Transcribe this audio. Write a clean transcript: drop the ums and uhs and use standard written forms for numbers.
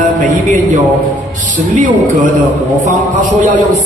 每一面有16格的魔方，他说要用。